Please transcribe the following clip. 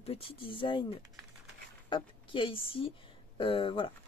Petit design, hop, qui est ici. Voilà.